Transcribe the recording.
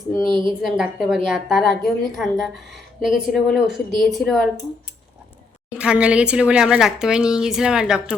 নিয়ে গিয়েছিলাম ডাক্তার বাড়ি। আর তার আগেও এমনি ঠান্ডা লেগেছিলো বলে ওষুধ দিয়েছিল অল্প। ঠান্ডা লেগেছিলো বলে আমরা ডাক্তার বাড়ি নিয়ে গিয়েছিলাম, আর ডক্টর।